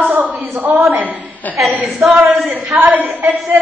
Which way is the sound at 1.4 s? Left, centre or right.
Left.